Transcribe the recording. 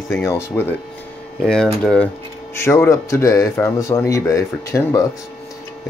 Anything else with it. And showed up today, found this on eBay for 10 bucks.